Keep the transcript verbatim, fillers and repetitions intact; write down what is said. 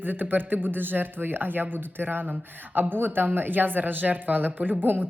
Тепер ти будеш жертвою, а я буду тираном. Або там я зараз жертва, але по-любому.